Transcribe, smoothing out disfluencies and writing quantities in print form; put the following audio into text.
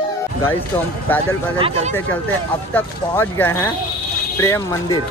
Guys तो हम पैदल पैदल चलते चलते अब तक पहुंच गए हैं प्रेम मंदिर।